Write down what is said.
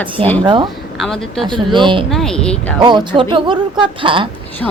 আমরাও। আমাদের তো লোক নাই এই কারণে। ও ছোট গরুর কথা।